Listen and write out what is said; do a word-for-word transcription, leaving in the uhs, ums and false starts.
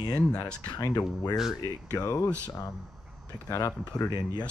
In, that is kind of where it goes. Um, pick that up and put it in yesterday.